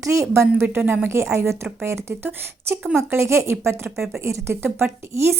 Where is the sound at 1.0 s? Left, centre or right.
Right.